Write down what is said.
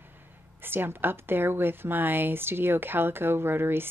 Stamp up there with my Studio Calico rotary.